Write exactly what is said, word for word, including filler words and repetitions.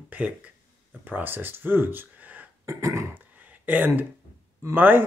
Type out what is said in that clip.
Pick the processed foods. And my